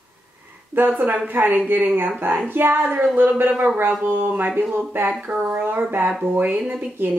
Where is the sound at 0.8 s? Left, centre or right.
Right; by 6.8 s centre.